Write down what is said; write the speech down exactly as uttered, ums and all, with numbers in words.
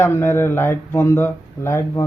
আপনার লাইট বন্ধ, লাইট বন্ধ।